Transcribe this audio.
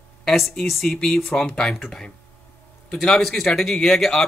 SECP from time to time. तो जनाब इसकी स्ट्रैटेजी ये है कि आप